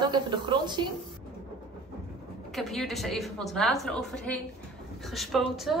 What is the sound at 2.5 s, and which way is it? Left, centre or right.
A woman's voice, centre.